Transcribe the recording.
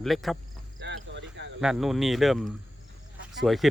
เล็กครับ นั่นนู่นนี่เริ่ม สวยขึ้น.